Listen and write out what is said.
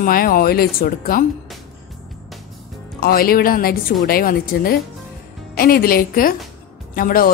Oil ഒഴിച്ചു കൊടുക്കാം. Oil ഇവിടെ നന്നായിട്ട് ചൂടായി വന്നിട്ടുണ്ട്. ഇനി ഇതിലേക്ക് നമ്മുടെ